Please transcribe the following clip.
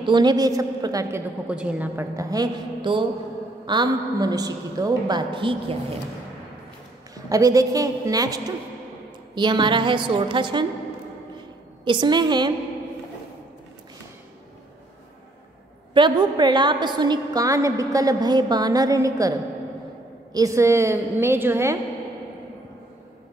तो उन्हें भी सब प्रकार के दुखों को झेलना पड़ता है। तो आम मनुष्य की तो बात ही क्या है। अब ये देखें नेक्स्ट, ये हमारा है सोरठा छंद। इसमें है प्रभु प्रलाप सुनि कान बिकल भय बानर निकर। इसमें जो है।